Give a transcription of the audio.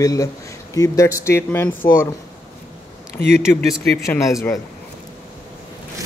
Will keep that statement for YouTube description as well.